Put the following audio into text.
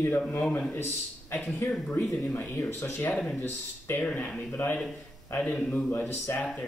Up moment is I can hear breathing in my ear, so she had to been just staring at me, but I didn't move. I just sat there.